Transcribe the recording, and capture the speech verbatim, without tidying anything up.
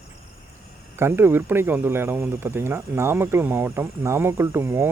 கன்று விற்பனைக்கு வந்துள்ள இடம் வந்து பார்த்திங்கன்னா நாமக்கல் மாவட்டம், நாமக்கல் டு மோ.